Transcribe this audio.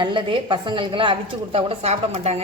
நல்லது. பசங்களுக்கெல்லாம் அவிச்சு கொடுத்தா கூட சாப்பிட மாட்டாங்க.